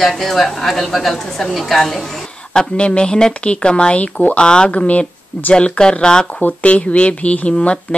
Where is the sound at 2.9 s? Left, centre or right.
Left.